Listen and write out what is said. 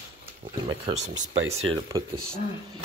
Let me make her some space here to put this.